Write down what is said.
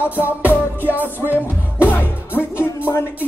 And bird can't swim. Why? Wicked man.